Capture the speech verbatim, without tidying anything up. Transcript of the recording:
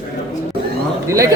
दिलाय.